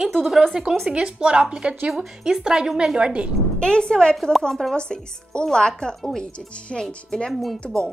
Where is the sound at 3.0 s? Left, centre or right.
Right.